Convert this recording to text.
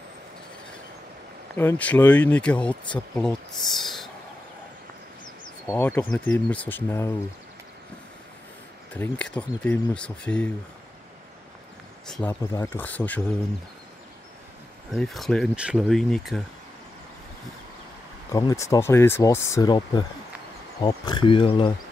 Entschleunigen, Hotzenplotz. Fahr doch nicht immer so schnell. Trink doch nicht immer so viel. Das Leben wäre doch so schön. Einfach ein bisschen entschleunigen. Gang jetzt da ein bisschen ins Wasser runter, abkühlen.